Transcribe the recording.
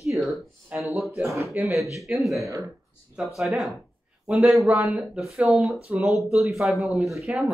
Here and looked at the image in there, it's upside down. When they run the film through an old 35 millimeter camera,